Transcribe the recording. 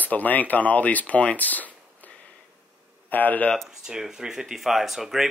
The length on all these points added up to 355. So great.